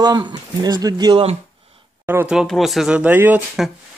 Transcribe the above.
Между делом народ вопросы задает.